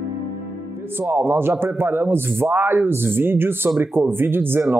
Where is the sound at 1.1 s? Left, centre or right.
Right.